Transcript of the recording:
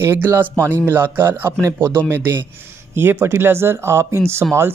एक गिलास पानी मिलाकर अपने पौधों में दें। ये फर्टिलाइज़र आप इन स्मॉल।